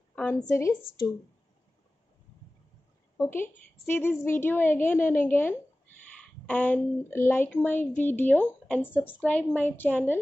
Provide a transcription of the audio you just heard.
Answer is 2. Okay, see this video again and again and like my video and subscribe my channel.